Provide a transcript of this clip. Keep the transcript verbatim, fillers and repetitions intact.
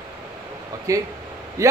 Ok? E